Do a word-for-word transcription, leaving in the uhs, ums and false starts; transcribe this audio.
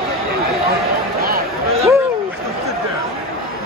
Woo!